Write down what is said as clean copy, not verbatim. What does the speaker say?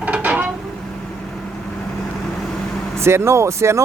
เสียโน่ เสียโน่